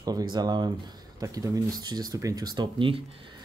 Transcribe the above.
Aczkolwiek zalałem taki do minus 35 stopni.